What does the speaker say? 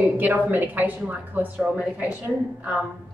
Get off medication like cholesterol medication.